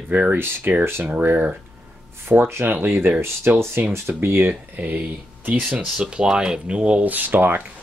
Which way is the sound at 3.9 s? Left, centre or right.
Right.